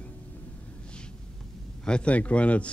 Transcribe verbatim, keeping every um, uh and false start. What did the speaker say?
I think when it's